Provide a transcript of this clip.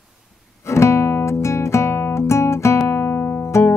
(no speech)